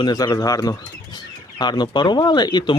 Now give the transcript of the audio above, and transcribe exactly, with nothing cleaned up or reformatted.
Вони зараз гарно, гарно парували, і тому.